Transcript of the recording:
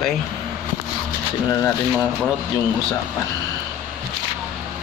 Okay. Simulan natin mga kapanot yung usapan.